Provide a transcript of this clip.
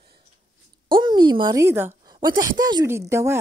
أمي مريضة وتحتاج للدواء.